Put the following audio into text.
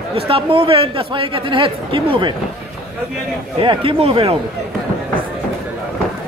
You stop moving, that's why you're getting hit. Keep moving. Yeah, keep moving, Obi.